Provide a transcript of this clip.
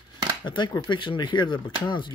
I think we're fixing to hear the pecans